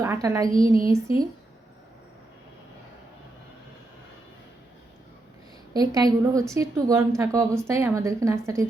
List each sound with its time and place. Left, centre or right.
0.0 s a woman's voice: centre
5.7 s a woman's voice: centre